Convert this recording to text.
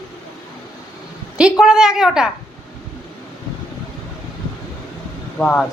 ঠিক করে দে আগে ওটা। বাজ।